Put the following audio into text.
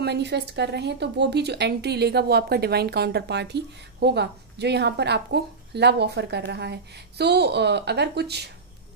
Manifest कर रहे हैं तो वो भी जो एंट्री लेगा वो आपका divine counter part ही होगा जो यहाँ पर आपको लव ऑफर कर रहा है। सो अगर कुछ